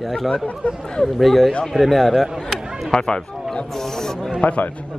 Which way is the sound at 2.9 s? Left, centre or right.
Left.